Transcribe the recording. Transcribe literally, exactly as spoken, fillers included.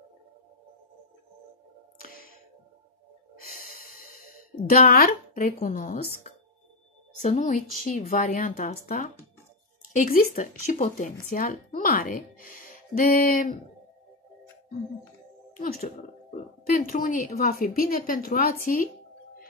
Dar, recunosc, să nu uit și varianta asta, există și potențial mare de, nu știu, pentru unii va fi bine, pentru alții.